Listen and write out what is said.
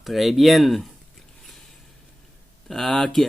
Très bien.